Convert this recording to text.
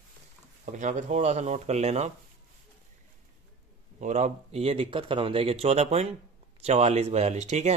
अब यहाँ पे थोड़ा सा नोट कर लेना आप, और अब ये दिक्कत खत्म हो जाएगी। 14.4442, ठीक है।